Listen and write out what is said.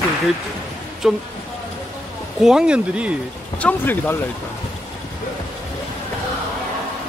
좀 고학년들이 점프력이 달라 일단.